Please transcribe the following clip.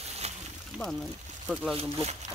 បានហើយព្រឹកឡើងខ្ញុំលុប។